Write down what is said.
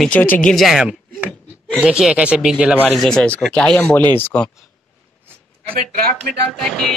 नीचे नीचे गिर जाए हम। देखिए कैसे बिग देला बारिश जैसा इसको, क्या ही हम बोले इसको। अबे ड्राफ्ट में डालता है कि।